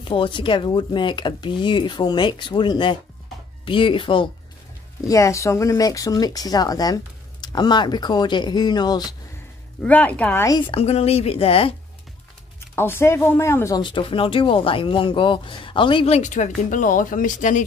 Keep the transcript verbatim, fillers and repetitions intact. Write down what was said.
Four together would make a beautiful mix, wouldn't they? Beautiful. Yeah, so I'm going to make some mixes out of them. I might record it, who knows. Right, guys, I'm going to leave it there. I'll save all my Amazon stuff and I'll do all that in one go. I'll leave links to everything below if I missed any.